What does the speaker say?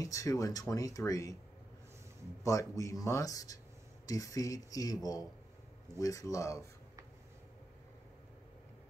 22 and 23, but we must defeat evil with love.